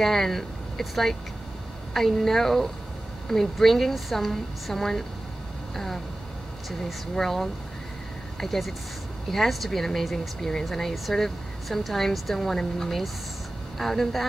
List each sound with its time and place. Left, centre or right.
0.0 s a woman's voice: centre
6.9 s a woman's voice: centre